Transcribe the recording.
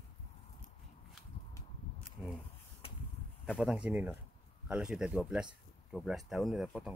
Kita potong sini lur. Kalau sudah 12 daun kita potong.